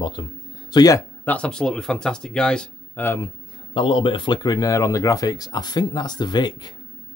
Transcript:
Bottom. So yeah, that's absolutely fantastic, guys. That little bit of flickering there on the graphics, I think that's the VIC.